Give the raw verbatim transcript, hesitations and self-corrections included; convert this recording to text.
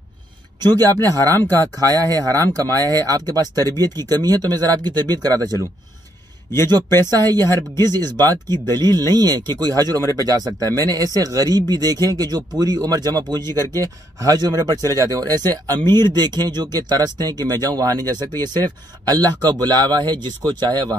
चूंकि आपने हराम का खाया है, हराम कमाया है, आपके पास तरबियत की कमी है, तो मैं जरा आपकी तरबियत कराता चलूं। ये जो पैसा है ये हरगिज़ इस बात की दलील नहीं है कि कोई हज और उम्रे पर जा सकता है। मैंने ऐसे गरीब भी देखे हैं कि जो पूरी उम्र जमा पूंजी करके हज उम्रे पर चले जाते हैं, और ऐसे अमीर देखे जो कि तरसते हैं कि मैं जाऊं, वहां नहीं जा सकता। ये सिर्फ अल्लाह का बुलावा है, जिसको चाहे वहां।